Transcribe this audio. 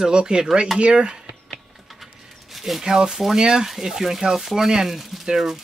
They're located right here in California. If you're in California and they're